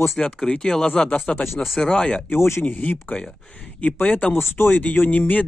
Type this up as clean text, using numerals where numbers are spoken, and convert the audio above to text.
После открытия лоза достаточно сырая и очень гибкая, и поэтому стоит ее немедленно.